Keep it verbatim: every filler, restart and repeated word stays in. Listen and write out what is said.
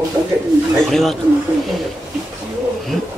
これは、ん？